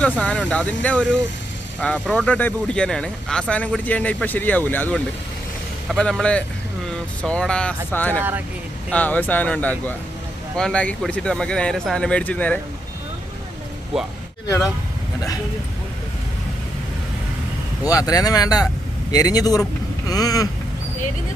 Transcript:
സാധനമുണ്ട്, അതിന്റെ ഒരു പ്രോട്ടോടൈപ്പ് കുടിക്കാനാണ്. ആ സാധനം കുടിച്ച് കഴിഞ്ഞാൽ ഇപ്പം ശരിയാവൂല, അതുകൊണ്ട് അപ്പം നമ്മൾ സോഡ സാധനം ഒരു സാധനം ഉണ്ടാക്കുക. അപ്പോൾ ഉണ്ടാക്കി കുടിച്ചിട്ട് നമുക്ക് നേരെ സാധനം മേടിച്ചിട്ട് നേരെ പോവാം. ഓ, അത്രയൊന്നും വേണ്ട, എരിഞ്ഞു തൂറും.